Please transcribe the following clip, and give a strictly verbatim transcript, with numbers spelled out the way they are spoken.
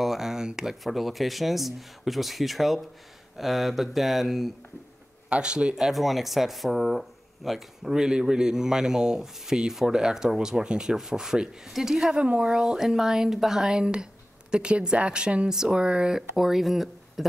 And like for the locations, mm. which was huge help. Uh, but then actually everyone except for like really, really minimal fee for the actor was working here for free. Did you have a moral in mind behind the kids' actions or, or even the